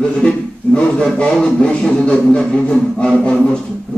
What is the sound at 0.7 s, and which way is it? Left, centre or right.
A man's voice, centre.